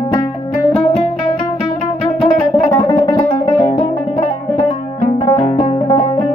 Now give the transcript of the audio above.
(no speech)